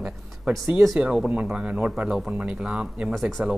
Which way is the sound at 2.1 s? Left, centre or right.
Centre.